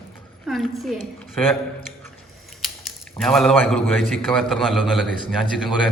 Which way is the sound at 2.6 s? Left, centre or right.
Centre.